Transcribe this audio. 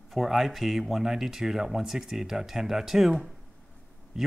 For IP 192.168.10.2,